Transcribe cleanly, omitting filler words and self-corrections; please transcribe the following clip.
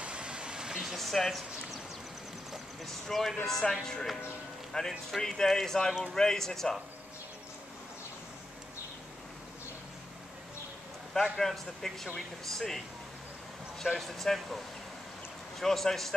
Jesus said, "Destroy this sanctuary, and in 3 days I will raise it up." The background to the picture we can see shows the temple, which also